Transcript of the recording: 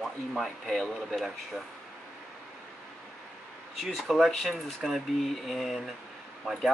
You might pay a little bit extra. Choose collections. It's going to be in my